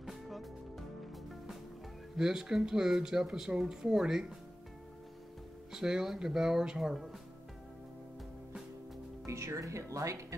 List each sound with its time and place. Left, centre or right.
0.0 s music: centre
2.1 s speech: centre
5.7 s speech: centre
9.2 s speech: right